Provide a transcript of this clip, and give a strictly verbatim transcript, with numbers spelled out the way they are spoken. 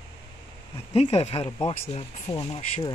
I think I've had a box of that before, I'm not sure.